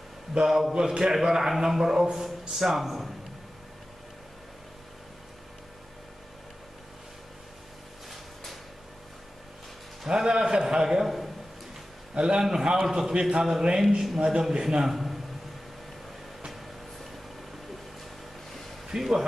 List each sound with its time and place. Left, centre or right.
0.5 s speech: centre
0.7 s a man's voice: centre
10.0 s a man's voice: centre
11.1 s a sound: centre
12.1 s a man's voice: right
18.9 s speech: centre